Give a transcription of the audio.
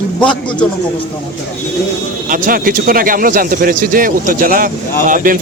দুর্ভাগ্যজনক অবস্থা আমাদের। আচ্ছা, কিছুক্ষণ আগে আমরা জানতে পেরেছি যে উত্তর জেলা বিএনপি।